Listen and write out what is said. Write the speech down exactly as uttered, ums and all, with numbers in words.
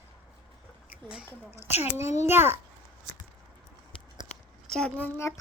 이렇게 먹었어요. 저는요. 저는요.